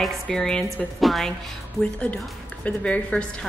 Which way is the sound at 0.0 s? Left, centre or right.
Centre.